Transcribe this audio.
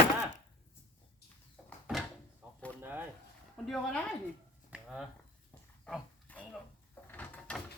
มา สองคนได้ คนเดียวก็ได้นี่ เอา